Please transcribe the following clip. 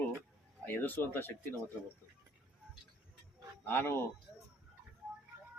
ಎದುರಿಸುವಂಥ ಶಕ್ತಿ ನಮ್ಮ ಹತ್ರ ಬರ್ತದೆ. ನಾನು.